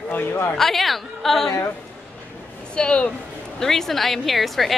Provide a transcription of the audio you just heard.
Oh, you are? I am. Hello. So, the reason I am here is for